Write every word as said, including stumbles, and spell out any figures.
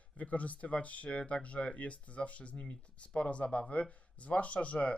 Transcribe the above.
wykorzystywać, także jest zawsze z nimi sporo zabawy, zwłaszcza że